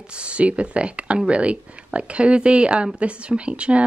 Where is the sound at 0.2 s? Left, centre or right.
Right.